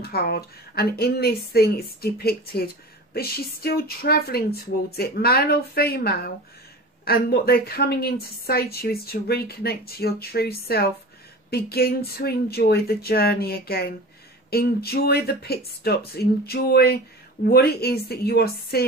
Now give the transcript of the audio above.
Card, and in this thing it's depicted, but she's still travelling towards it, male or female. And what they're coming in to say to you is to reconnect to your true self. Begin to enjoy the journey again. Enjoy the pit stops. Enjoy what it is that you are seeing.